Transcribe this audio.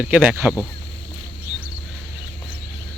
দেখাবো।